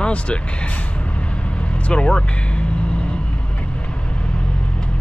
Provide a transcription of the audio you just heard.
Let's go to work.